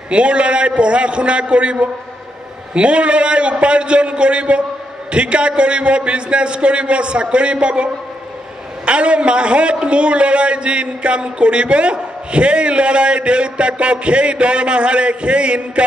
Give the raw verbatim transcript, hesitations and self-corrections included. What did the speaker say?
মোৰ ল'ৰাই পঢ়া শুনা কৰিব, মোৰ ল'ৰাই উপাৰ্জন কৰিব, ঠিকা কৰিব, বিজনেছ কৰিব, চাকৰি পাব আৰু মাহত মোৰ ল'ৰাই যি ইনকাম কৰিব, সেই ল'ৰাই দেউতাকক সেই দৰমহাৰে সেই ইনকাম।